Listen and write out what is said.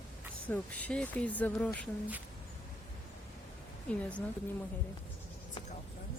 Це взагалі якийсь заброшений. І не знаю, одній могилі. Цікаво, правда?